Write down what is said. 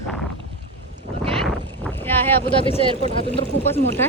Okay, हे आहे अबुधाबीचं airport. आतून तर खूपच मोठं आहे.